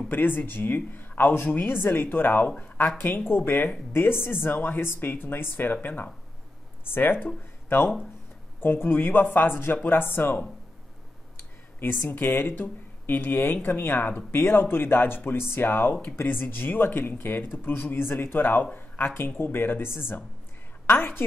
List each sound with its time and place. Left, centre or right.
0.1 s speech: left
2.4 s speech: left
3.3 s speech: left
8.5 s speech: left
11.8 s speech: left